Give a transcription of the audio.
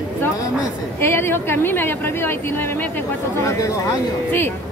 9 meses. Ella dijo que a mí me había prohibido 29 meses. ¿Cuántos son? Más de 2 años. Sí.